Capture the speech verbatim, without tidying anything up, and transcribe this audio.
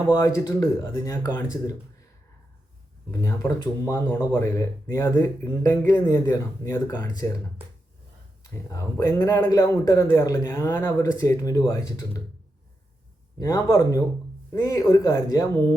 വായിച്ചിട്ടുണ്ട്, അത് ഞാൻ കാണിച്ചു തരും. അപ്പം ഞാൻ പറഞ്ഞു, ചുമ്മാ നുണ പറയല്ലേ, നീ അത് ഉണ്ടെങ്കിൽ നീ എന്ത് ചെയ്യണം, നീ അത് കാണിച്ചു തരണം. അവൻ എങ്ങനെയാണെങ്കിലും അവൻ വിട്ടുതരാൻ തയ്യാറില്ല. ഞാൻ അവരുടെ സ്റ്റേറ്റ്മെൻറ്റ് വായിച്ചിട്ടുണ്ട്. ഞാൻ പറഞ്ഞു, നീ ഒരു കാര്യം ചെയ്യാം.